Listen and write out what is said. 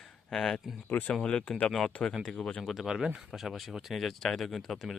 পরিশ্রম হলেও কিন্তু আপনি অর্থ এখান থেকে উপার্জন করতে পারবেন, পাশাপাশি হচ্ছে নিজের চাহিদা কিন্তু আপনি।